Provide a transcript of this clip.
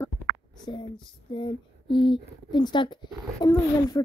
Since then, he been stuck in the vent for.